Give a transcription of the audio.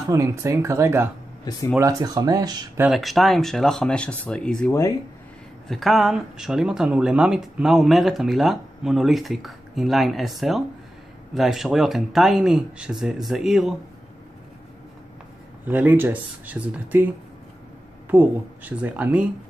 אנחנו נמצאים כרגע בסימולציה 5, פרק 2, שאלה 15, Easy Way, וכאן שואלים אותנו מה אומרת המילה monolithic in line 10, והאפשרויות הן tiny, שזה זעיר, religious, שזה דתי, poor, שזה עני.